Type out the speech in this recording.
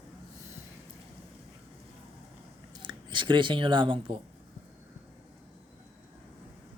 Scratching nyo lamang po.